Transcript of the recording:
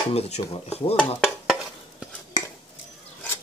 كما تشوفوا الاخوان. ها.